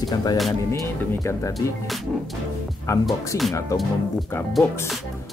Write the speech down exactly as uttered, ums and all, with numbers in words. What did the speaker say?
Tayangan ini, demikian tadi unboxing atau membuka box.